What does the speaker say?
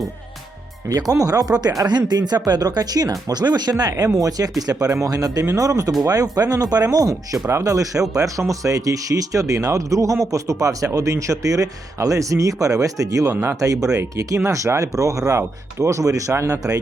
В якому грав проти аргентинця Педро Качина. Можливо, ще на емоціях після перемоги над Де Мінором здобуває впевнену перемогу. Щоправда, лише в першому сеті 6-1, а от в другому поступався 1-4, але зміг перевести діло на тайбрейк, який, на жаль, програв. Тож вирішальна третя.